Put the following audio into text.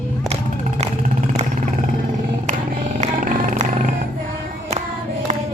કનૈયાના.